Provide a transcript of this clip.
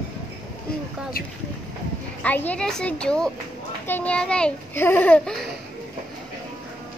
Air dah sejuk kan ya kan?